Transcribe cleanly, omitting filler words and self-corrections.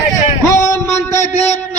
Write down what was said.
कोण म्हणते देत?